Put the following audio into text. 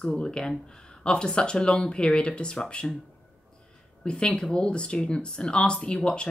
School again after such a long period of disruption. We think of all the students and ask that you watch